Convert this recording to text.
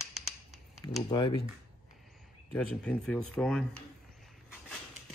Little baby. Gudgeon pin feels fine.